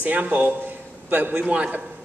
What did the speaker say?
Example, but we want